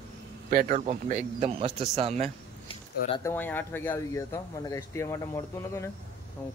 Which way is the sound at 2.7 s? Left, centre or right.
Centre.